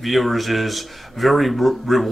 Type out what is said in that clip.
Viewers, is very rewarding.